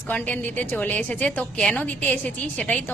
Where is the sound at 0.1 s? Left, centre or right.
Left.